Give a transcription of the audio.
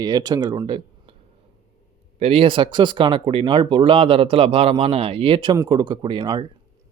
ஏற்றங்கள் உண்டு. பெரிய சக்ஸஸ் காணக்கூடிய நாள். பொருளாதாரத்தில் அபாரமான ஏற்றம் கொடுக்கக்கூடிய நாள்.